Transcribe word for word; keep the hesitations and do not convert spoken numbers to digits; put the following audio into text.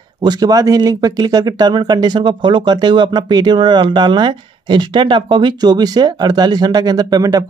उसके बाद ही लिंक पर क्लिक करके term and condition को फॉलो करते हुए अपना पेटीएम नंबर डालना है। इंस्टेंट आपको भी चौबीस से अड़तालीस घंटा के अंदर पेमेंट आपको।